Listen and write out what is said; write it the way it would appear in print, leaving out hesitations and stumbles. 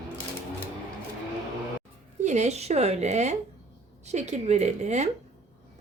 Yine şöyle şekil verelim.